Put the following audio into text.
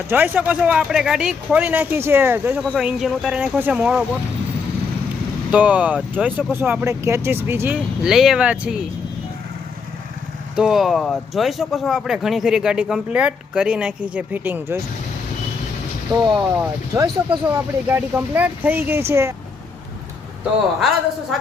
જોઈ શકો છો, આપણે ગાડી ખોલી નાખી છે. જોઈ શકો છો, એન્જિન ઉતારી નાખ્યો છે મોડો બોટ. તો જોઈ શકો છો, આપણે કેચીસ બીજી લઈ આવ્યા છીએ. તો જોઈ શકો છો, આપણે ઘણી ખરી ગાડી કમ્પ્લીટ કરી નાખી છે ફિટિંગ. તો જોઈ શકો છો, આપણી ગાડી કમ્પ્લીટ થઈ ગઈ છે. તો હાલો દોસ્તો.